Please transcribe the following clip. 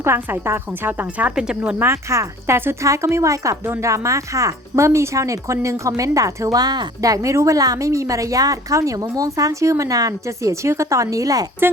กลางสายตาของชาวต่างชาติเป็นจำนวนมากค่ะ แต่สุดท้ายก็ไม่วายกลับโดนดราม่าค่ะ เมื่อมีชาวเน็ตคนหนึ่งคอมเมนต์ด่าเธอว่า แดกไม่รู้เวลาไม่มีมารยาทข้าวเหนียวมะม่วงสร้างชื่อมานาน จะเสียชื่อก็ตอนนี้แหละซึ่ง